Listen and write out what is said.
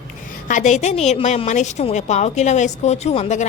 అదైతే మన ఇష్టం, పావు కిలో వేసుకోవచ్చు, 100 గ్రాములు.